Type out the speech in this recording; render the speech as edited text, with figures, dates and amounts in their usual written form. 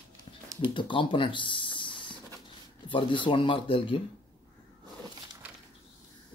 With the components. For this 1 mark they'll give.